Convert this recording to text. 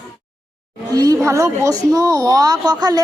কি ভালো প্রশ্ন, অ কখা।